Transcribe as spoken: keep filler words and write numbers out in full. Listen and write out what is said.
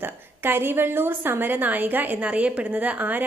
കരിവെള്ളൂർ സമരനായിക എന്നറിയപ്പെടുന്നത് ആരാണ്?